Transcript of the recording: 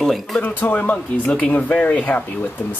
Blink. Little toy monkeys looking very happy with themselves.